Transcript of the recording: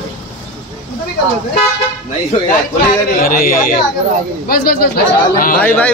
उधर ही कर लेते हैं। नहीं होएगा, खुलेगा नहीं। अरे। बस बस बस बस। भाई भाई।